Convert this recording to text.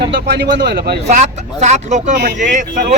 पाणी बंद व्हायला पाहिजे. सात सात लोक म्हणजे सर्व.